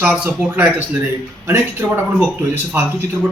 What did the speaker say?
Star सपोर्टला येत असलेले अनेक चित्रपट आपण बघतोय. जसे फालतू चित्रपट.